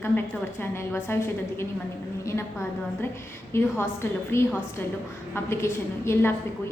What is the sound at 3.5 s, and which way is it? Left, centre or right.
A woman's voice, left.